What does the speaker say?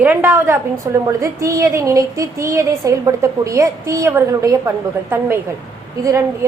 இரண்டாவது அப்படின்னு சொல்லும் பொழுது தீயதை நினைத்து தீயதை செயல்படுத்தக்கூடிய தீயவர்களுடைய பண்புகள், தன்மைகள். இது.